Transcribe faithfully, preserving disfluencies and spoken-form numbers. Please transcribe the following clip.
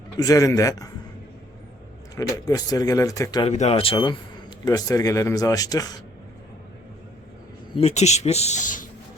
Üzerinde. Şöyle göstergeleri tekrar bir daha açalım. Göstergelerimizi açtık. Müthiş bir.